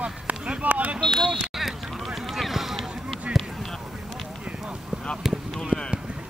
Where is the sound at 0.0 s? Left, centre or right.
Right.